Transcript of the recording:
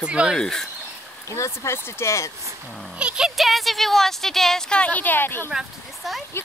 Move. You're not supposed to dance. He can dance if he wants to dance, can't you, Daddy? Come round to this side. You